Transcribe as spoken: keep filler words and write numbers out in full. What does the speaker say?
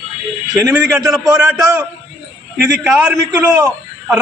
ఎనిమిది గంటల పోరాటం ఇది. కార్మికులు.